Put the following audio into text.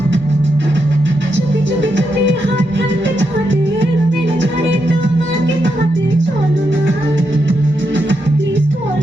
চুপি চুপি চুপি হঠাৎ ছাদে এলোমেলো ঝড়ে তোমাকে পাতে চলো না, প্লিজ।